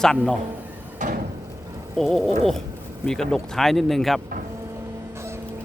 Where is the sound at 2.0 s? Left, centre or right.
Centre.